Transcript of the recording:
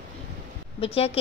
बिटिया के।